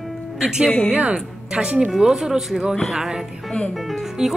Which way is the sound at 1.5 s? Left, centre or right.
Centre.